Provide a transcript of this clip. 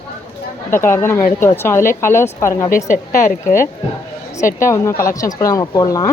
இந்த கலர் தான் நம்ம எடுத்து வச்சோம். அதிலே கலர்ஸ் பாருங்கள், அப்படியே செட்டாக இருக்குது. செட்டாக வந்து கலெக்ஷன்ஸ் கூட நம்ம போடலாம்.